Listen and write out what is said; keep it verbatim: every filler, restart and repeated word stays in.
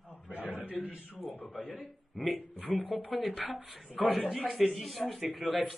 Mais tout est dissous, on ne peut pas y aller. Mais vous ne comprenez pas. Quand je dis que c'est dissous, c'est que le rêve.